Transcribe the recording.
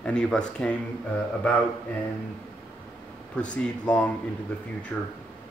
any of us came about and proceed long into the future.